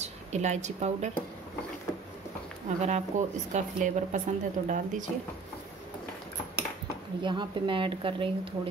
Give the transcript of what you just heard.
इलायची पाउडर, अगर आपको इसका फ्लेवर पसंद है तो डाल दीजिए। यहाँ पे मैं ऐड कर रही हूँ थोड़ी।